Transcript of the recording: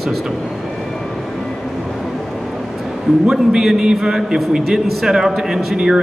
System. It wouldn't be Eneva if we didn't set out to engineer